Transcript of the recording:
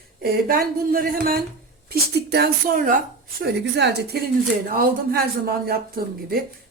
Ben bunları hemen piştikten sonra şöyle güzelce telin üzerine aldım. Her zaman yaptığım gibi.